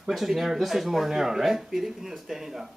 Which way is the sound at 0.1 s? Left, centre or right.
Centre.